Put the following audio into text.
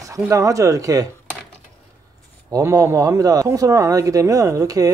상당하죠. 이렇게 어마어마합니다. 청소를 안 하게 되면 이렇게.